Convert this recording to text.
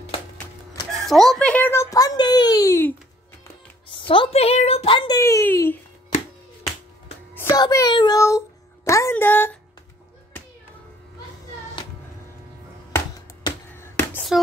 Superhero Panda! Superhero Panda! Superhero Panda!